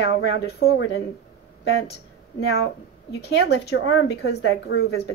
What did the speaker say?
Now rounded forward and bent. Now you can't lift your arm because that groove has been